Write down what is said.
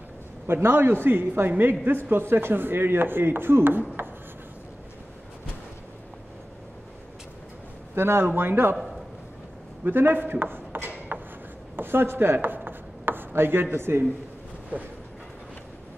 But now you see, if I make this cross-sectional area A2, then I'll wind up with an F2, such that I get the same pressure.